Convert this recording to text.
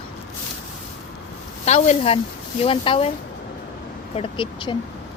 Towel, Han. You want towel? For the kitchen.